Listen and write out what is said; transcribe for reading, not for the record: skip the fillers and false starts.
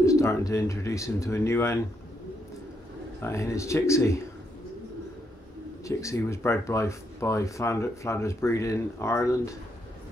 Starting to introduce him to a new hen. That hen is Chixie. Chixie was bred by Flanders Breeding Ireland.